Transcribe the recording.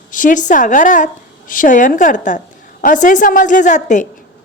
क्षीरसागरात शयन करतात असे समजले जाते.